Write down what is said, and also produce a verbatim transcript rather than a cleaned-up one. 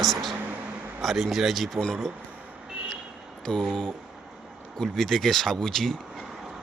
আর ইংরাজি পনেরো। তো কুলপি থেকে সাবুজি।